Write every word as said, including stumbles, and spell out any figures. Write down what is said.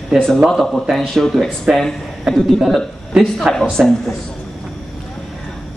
There's a lot of potential to expand and to develop this type of centers.